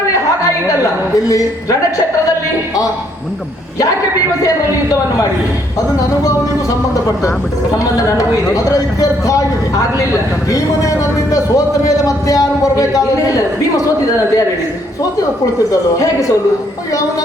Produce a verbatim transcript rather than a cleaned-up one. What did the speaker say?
ಹಾಗಾಗಿದ್ದಲ್ಲ. ಎಲ್ಲಿ? ರಣಕ್ಷೇತ್ರದಲ್ಲಿ. ಆ, ಯಾಕೆ ಭೀಮಸೇನರಲ್ಲಿ ಯುದ್ಧವನ್ನು ಮಾಡಿದೆ? ಅದು ನನಗೂ ಅವನಿಗೂ ಸಂಬಂಧಪಟ್ಟದ್ದು. ಸಂಬಂಧ ನನಗೂ ಇದೆ. ಅದರ ಇತ್ಯರ್ಥ ಆಗಿದೆ. ಆಗ್ಲಿಲ್ಲ. ಭೀಮನೇ ನನ್ನಿಂದ ಸೋತ ಮೇಲೆ ಮತ್ತೆ ಯಾರು ಬರ್ಬೇಕಾದ್ರೆ? ಇಲ್ಲ ಇಲ್ಲ, ಭೀಮ ಸೋತಿದ್ದಾನಂತ ಯಾರು ಹೇಳಿದ್ರು? ಸೋತಿ ಒಪ್ಕೊಳ್ತಿದ್ದಲ್ವ? ಹೇಗೆ ಸೋಲು? ಅಯ್ಯೋ, ಅವನ.